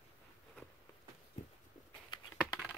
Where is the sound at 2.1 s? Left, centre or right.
Centre.